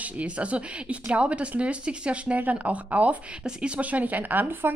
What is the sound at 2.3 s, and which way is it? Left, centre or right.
Speech, right.